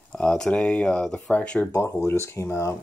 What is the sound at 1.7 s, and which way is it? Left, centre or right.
Speech, left.